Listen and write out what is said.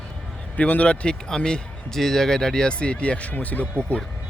প্রিয় বন্ধুরা, ঠিক আমি যে জায়গায় দাঁড়িয়ে আছি এটি একসময় ছিল পুকুর।